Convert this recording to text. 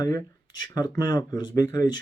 Çıkartma yapıyoruz. B kareyi.